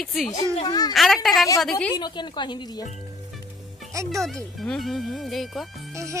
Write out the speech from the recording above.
আর একটা গান কর দেখি। 1 2 3। হুম হুম হুম দেখি কো।